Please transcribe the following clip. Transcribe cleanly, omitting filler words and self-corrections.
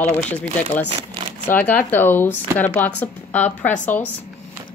Which is ridiculous. So I got those. Got a box of pretzels.